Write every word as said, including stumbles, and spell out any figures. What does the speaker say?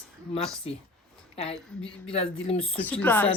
Maxi. Yani bi- biraz dilimiz sürçülisan.